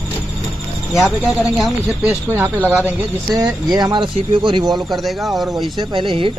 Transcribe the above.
यहाँ पे क्या करेंगे, हम इसे पेस्ट को यहाँ पे लगा देंगे, जिससे ये हमारा सीपीयू को रिवॉल्व कर देगा और वही से पहले हीट।